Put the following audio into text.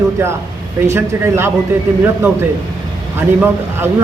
होत्या, पेन्शनचे काही लाभ होते ते मिळत नव्हते आणि मग अजून.